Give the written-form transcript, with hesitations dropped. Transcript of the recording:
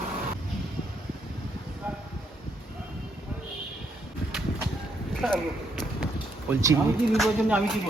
বলছি। আমি কি নির্বাচনে আমি কি?